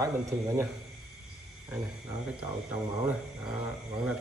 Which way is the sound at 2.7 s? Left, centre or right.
Centre.